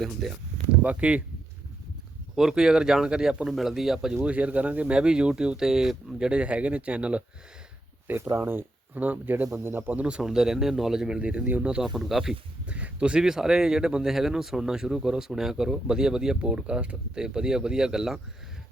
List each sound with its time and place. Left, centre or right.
0.0 s speech: centre
0.7 s speech: right
2.3 s speech: centre
4.3 s speech: right
8.0 s speech: right; by 10.2 s centre
10.2 s speech: centre; by 11.8 s right
11.8 s speech: centre
12.3 s speech: right